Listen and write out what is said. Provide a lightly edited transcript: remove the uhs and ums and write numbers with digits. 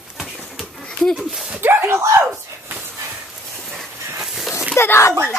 You're gonna lose!